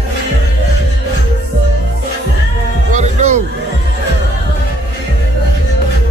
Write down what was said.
What it do?